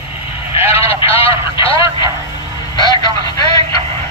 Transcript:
Add a little power for torque. Back on the stick.